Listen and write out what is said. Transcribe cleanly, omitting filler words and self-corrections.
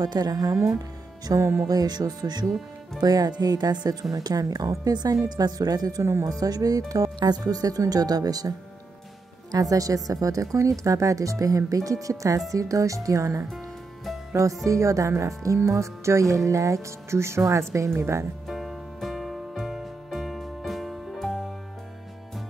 خاطر همون شما موقع شستشو باید هی دستتون رو کمی آب بزنید و صورتتون رو ماساژ بدید تا از پوستتون جدا بشه. ازش استفاده کنید و بعدش به هم بگید که تاثیر داشت یا نه. راستی یادم رفت این ماسک جای لک جوش رو از بین می‌بره.